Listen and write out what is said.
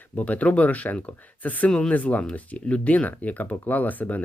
Бо Петро Порошенко – це символ незламності, людина, яка поклала себе на